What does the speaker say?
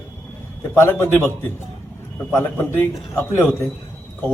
ते पालकमंत्री बघतील, पण पालकमंत्री आपले होते.